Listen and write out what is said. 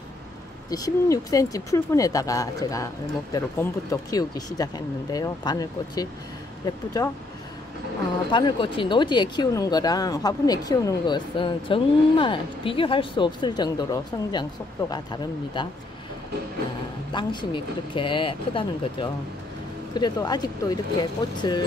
16cm 풀분에다가 제가 목대로 봄부터 키우기 시작했는데요. 바늘꽃이 예쁘죠? 바늘꽃이 노지에 키우는 거랑 화분에 키우는 것은 정말 비교할 수 없을 정도로 성장 속도가 다릅니다. 땅심이 그렇게 크다는 거죠. 그래도 아직도 이렇게 꽃을